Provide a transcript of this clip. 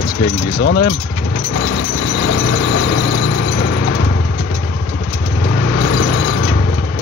Gegen die Sonne.